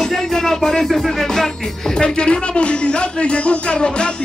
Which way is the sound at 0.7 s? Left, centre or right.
Centre.